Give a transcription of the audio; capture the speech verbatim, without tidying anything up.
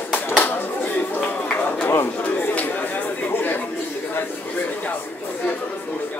Андрій.